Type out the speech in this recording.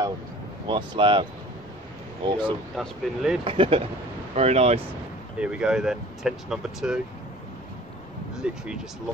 What a slab. Awesome. Dustbin lid. Very nice. Here we go then, tent number 2. Literally just